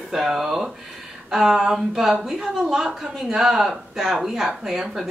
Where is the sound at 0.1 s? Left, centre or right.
Centre.